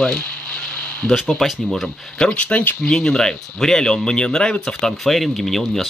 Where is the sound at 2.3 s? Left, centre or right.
Left.